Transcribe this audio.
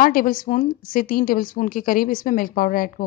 4 table spoon से 3 table spoon के करीब इसमें milk powder add.